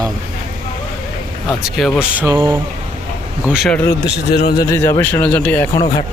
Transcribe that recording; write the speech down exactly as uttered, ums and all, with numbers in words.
আজকে অবশ্য ঘোষেরহাটের উদ্দেশ্যে যে নৌযানটি যাবে সে নৌযানটি এখনও ঘাট।